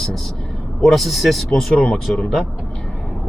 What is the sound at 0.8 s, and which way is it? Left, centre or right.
Speech, centre.